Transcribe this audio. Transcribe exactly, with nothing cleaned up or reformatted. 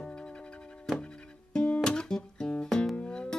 (no speech)